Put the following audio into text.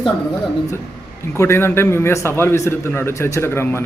అంటున్నాను కదా నేను. ఇంకోటి ఏంటంటే మీ మీద సవాల్ విసురుతున్నాడు చర్చలకు రమ్మని.